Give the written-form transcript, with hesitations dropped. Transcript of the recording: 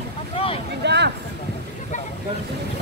Pindah.